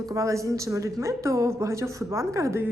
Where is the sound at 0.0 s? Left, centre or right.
Centre.